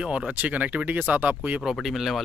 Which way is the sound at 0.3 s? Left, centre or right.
Right.